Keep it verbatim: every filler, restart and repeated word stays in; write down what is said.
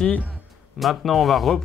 Maintenant, on va reprendre.